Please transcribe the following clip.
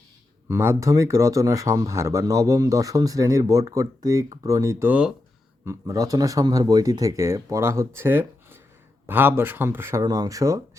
মাধ্যমিক রচনা সম্ভার বা নবম দশম শ্রেণীর বোর্ড কর্তৃক প্রণীত রচনা সম্ভার বইটি থেকে পড়া হচ্ছে ভাব সম্প্রসারণ অংশ।